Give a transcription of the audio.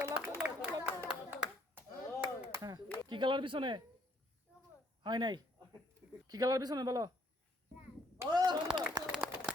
হ্যাঁ, কি কালার পিছনে? হয় নাই। কি কালার পিছনে বলো?